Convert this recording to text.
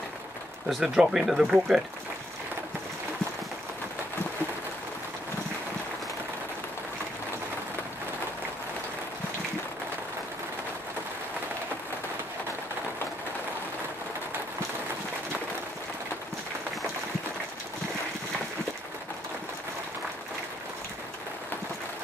as they drop into the bucket.